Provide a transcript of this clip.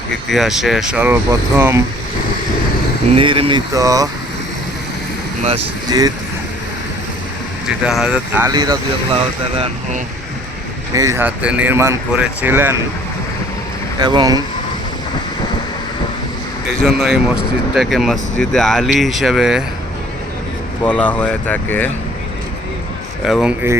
ইতিহাসে সর্বপ্রথম নির্মিত মসজিদ, যেটা হযরত আলী রাদিয়াল্লাহু তাআলা আনহু নিজ হাতে নির্মাণ করেছিলেন এবং এই জন্য এই মসজিদটাকে মসজিদে আলী হিসেবে বলা হয়ে থাকে। এবং এই